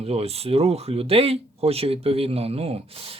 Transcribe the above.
Ось рух людей хоче, відповідно, ну.